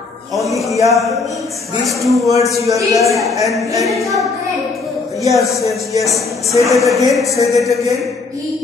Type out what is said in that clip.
Only here, these two words you have learned and yes. Say that again. Say that again.